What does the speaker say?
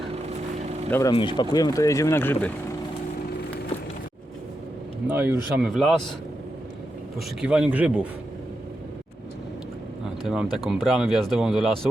Dobra, my już pakujemy, to jedziemy na grzyby. No i ruszamy w las w poszukiwaniu grzybów. A tutaj mam taką bramę wjazdową do lasu.